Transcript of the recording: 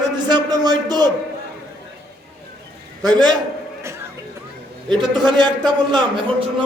দিছে আপনার হোয়াইট দুধ? তাইলে এটা তো খালি একটা বললাম, এখন শুনলাম।